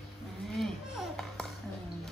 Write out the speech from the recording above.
Đây.